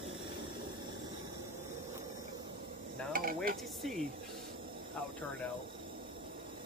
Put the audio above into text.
Now wait to see how it turned out.